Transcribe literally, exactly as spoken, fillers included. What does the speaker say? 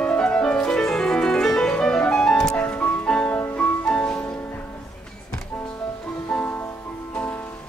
(no speech)